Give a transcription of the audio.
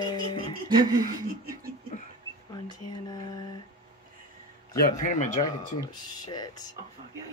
Montana. Yeah, I painted my jacket too. Oh, shit. Oh, fuck yeah.